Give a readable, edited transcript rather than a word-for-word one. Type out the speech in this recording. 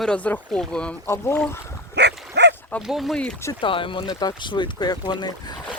Розраховуємо, або ми їх читаємо не так швидко, як вони.